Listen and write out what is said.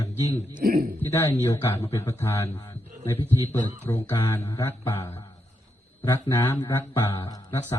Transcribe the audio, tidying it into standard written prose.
อย่างยิ่ง ที่ได้มีโอกาสมาเป็นประธาน ในพิธีเปิดโครงการรักป่า รักน้ำรักป่า รักษา